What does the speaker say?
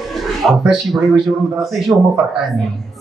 وفاش يبغيو يجيو للمدرسة يجيو هما فرحانين.